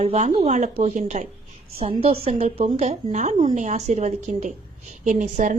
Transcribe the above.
வாழ்வாங்கு வாழப்போகின்றாய். சந்தோஷங்கள் பொங்க நான் உன்னை ஆசீர்வதிக்கின்றேன். என்னை சரண.